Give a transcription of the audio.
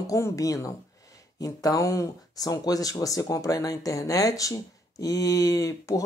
Combinam. Então, são coisas que você compra aí na internet e por